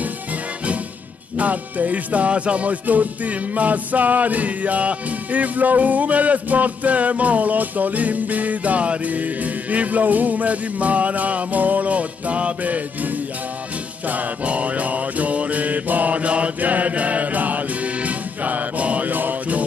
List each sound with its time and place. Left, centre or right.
1.4 s music: right